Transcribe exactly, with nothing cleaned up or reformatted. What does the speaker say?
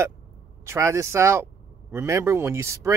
Try this out. Remember, when you spray